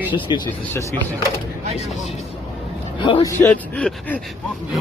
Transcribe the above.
Just give Jesus, just give Jesus. Oh shit.